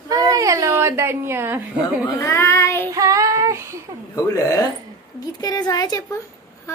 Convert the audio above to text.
Hi, hello Dhanya. Hi. Hi. ఎవలే? Geet కరే hi చెప్పు.